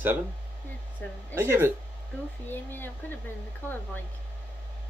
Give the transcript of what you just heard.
7? Yeah, 7. I give it goofy. I mean, it could have been the color of like.